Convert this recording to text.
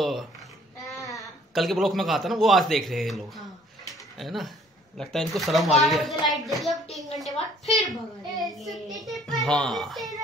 कल के ब्लॉग में कहा था ना, वो आज देख रहे हैं ये लोग, है ना। लगता है इनको शर्म आ गई है। लाइट दे दी, अब 3 घंटे बाद फिर भगा देंगे। हाँ।